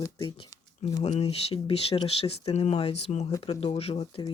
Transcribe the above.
Летить, його нищить. Більше рашисти не мають змоги продовжувати.